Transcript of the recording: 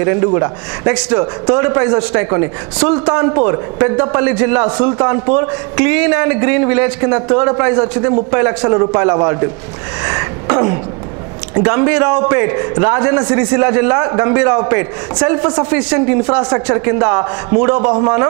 రెండు కూడా. Next third prize వచ్చినాయి కొన్ని. సుల్తాన్పూర్, పెద్దపల్లి జిల్లా Sultanpur clean and green village కింద థర్డ్ ప్రైజ్ వచ్చింది, 30 లక్షల రూపాయల అవార్డు. గంభీరావుపేట్, రాజన్న సిరిసిల్ల జిల్లా గంభీరావుపేట్ self sufficient infrastructure కింద మూడో బహుమానం.